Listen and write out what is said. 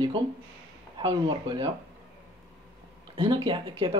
لكم، حاولوا نوركو عليها. هنا كيعطيو.